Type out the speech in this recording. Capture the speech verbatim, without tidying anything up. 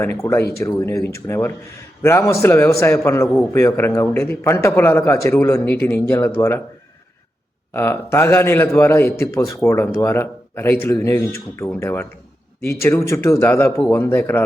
కూడా ఈ చెరువు వినియోగించుకునేవారు. గ్రామస్తుల వ్యవసాయ పనులకు ఉపయోగకరంగా ఉండేది. పంట పొలాలకు ఆ చెరువులో నీటిని ఇంజన్ల ద్వారా, తాగానీళ్ళ ద్వారా ఎత్తిపోసుకోవడం ద్వారా రైతులు వినియోగించుకుంటూ ఉండేవారు. ఈ చెరువు చుట్టూ దాదాపు వంద ఎకరాల.